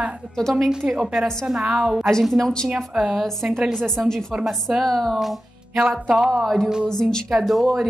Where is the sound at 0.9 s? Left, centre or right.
Centre.